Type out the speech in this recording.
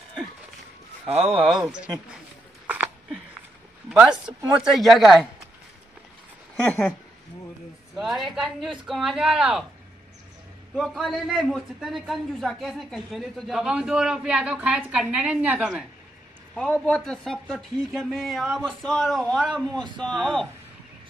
हओ, हओ। बस पहुँच ही गए। अरे कंजूस, कहाँ जा रहा हो? तो का लेने मुझसे, तैने कंजूसा कैसे कही पहले तो जा। कबहूँ 2 रुपया तो खर्च करने नहीं है तुम्हें। हाँ, वो तो सब तो ठीक है, मैं आ वो सारो आ रहा मोसा। हाँ।